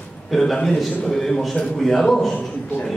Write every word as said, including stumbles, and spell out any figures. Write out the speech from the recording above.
Pero también es cierto que debemos ser cuidadosos un poquito.